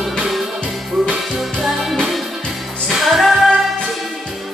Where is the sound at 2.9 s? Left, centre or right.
Centre.